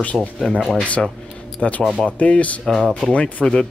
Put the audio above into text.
In that way. So that's why I bought these. Put a link for the